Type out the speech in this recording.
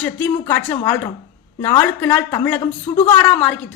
திமுக ஆட்சியிலும் வாழ்றோம். நாளுக்கு நாள் தமிழகம் சுடுகாடா மாறிக்கிட்டு.